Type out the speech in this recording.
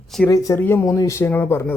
ചെറിയ ചെറിയ മൂന്ന് വിഷയങ്ങൾ പറഞ്ഞത്.